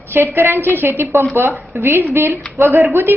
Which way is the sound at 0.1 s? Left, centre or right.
Right.